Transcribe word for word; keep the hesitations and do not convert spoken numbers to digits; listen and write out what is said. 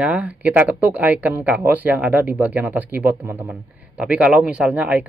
Kita ketuk icon kaos yang ada di bagian atas keyboard teman-teman. Tapi kalau misalnya icon